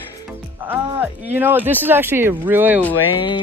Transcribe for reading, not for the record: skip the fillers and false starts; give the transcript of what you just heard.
You know, this is actually a really lame.